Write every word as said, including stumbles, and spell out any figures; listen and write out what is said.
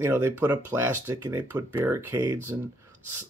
You know, they put up plastic and they put barricades and